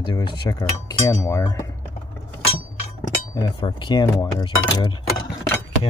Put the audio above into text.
Do is check our CAN wire, and if our CAN wires are good.